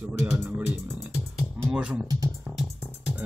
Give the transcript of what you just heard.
В реальном времени. Мы можем.